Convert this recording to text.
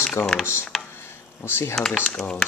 Goes. We'll see how this goes.